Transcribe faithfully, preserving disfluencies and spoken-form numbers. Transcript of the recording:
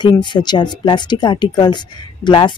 Things such as plastic articles, glass.